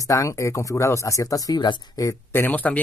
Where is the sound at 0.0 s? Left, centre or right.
Left.